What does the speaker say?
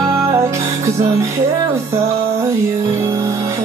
'Cause I'm here without you.